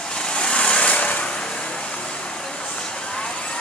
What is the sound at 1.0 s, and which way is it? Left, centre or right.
Vehicle, left.